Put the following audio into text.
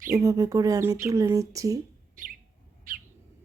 এভাবে করে আমি তুলে নিচ্ছি।